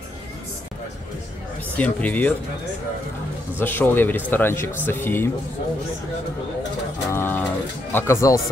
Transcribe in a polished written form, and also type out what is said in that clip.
Всем привет! Зашел я в ресторанчик в Софии. Оказался